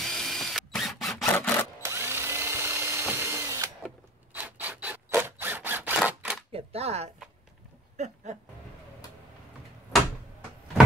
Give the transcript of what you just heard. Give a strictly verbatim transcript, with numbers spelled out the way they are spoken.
Look at that.